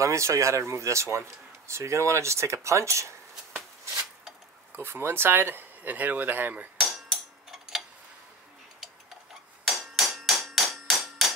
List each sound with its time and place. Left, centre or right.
0.0 s speech: right
4.7 s speech: right
6.8 s tick-tock: centre
9.7 s hammer: centre